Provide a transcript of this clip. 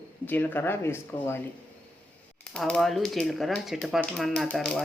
జీలకర్ర వేసుకోవాలి. ఆవాలు జీలకర్ర చిటపటమన్న తర్వాత.